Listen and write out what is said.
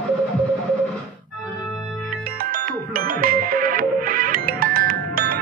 Soplavelas.